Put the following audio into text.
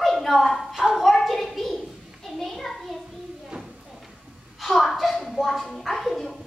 Why not? How hard can it be? It may not be as easy as you think. Ha, just watch me. I can do